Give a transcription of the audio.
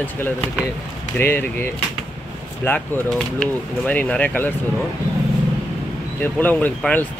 Orange colour இருக்குது, grey இருக்குது, black வரும், ப்ளூ, இந்த மாதிரி நிறைய கலர்ஸ் வரும். இது போல் உங்களுக்கு பேனல்ஸ்.